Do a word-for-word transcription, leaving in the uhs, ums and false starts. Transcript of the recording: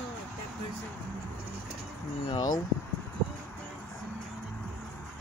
That person. No.